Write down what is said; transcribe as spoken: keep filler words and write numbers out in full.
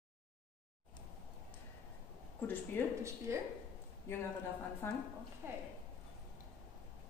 Gutes Spiel. Gutes Spiel. Jüngere darf anfangen. Okay.